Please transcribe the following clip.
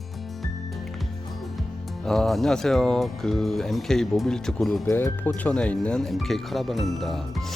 안녕하세요. 그 MK 모빌리티 그룹의 포천에 있는 MK 카라반입니다.